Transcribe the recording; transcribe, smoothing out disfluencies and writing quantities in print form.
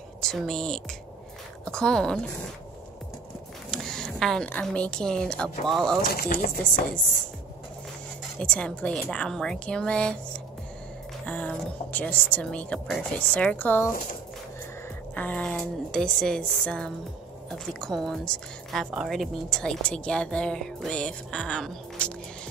To make a cone, and I'm making a ball out of these. This is the template that I'm working with, just to make a perfect circle. And this is some of the cones that have already been tied together with